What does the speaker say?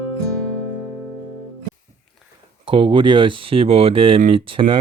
고구려 15대 미천왕.